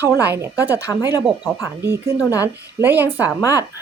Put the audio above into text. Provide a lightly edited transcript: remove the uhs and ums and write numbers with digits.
ท่าไหร่เนี่ยก็จะทำให้ระบบเผาผลาญดีขึ้นเท่านั้น และยังสามารถ